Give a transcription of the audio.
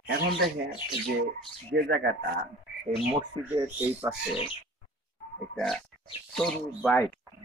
এখন দেখেন যে যে জায়গাটা এই মসজিদের এই পাশে একটা সরু বাইক।